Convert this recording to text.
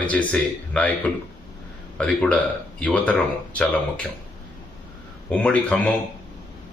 పనిచేసే నాయకులు, అది కూడా యువతరం చాలా ముఖ్యం. ఉమ్మడి ఖమ్మం.